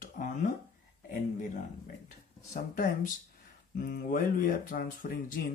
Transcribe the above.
On environment. Sometimes while we are transferring gene,